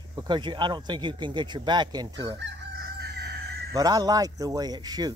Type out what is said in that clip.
because I don't think you can get your back into it. But I like the way it shoots.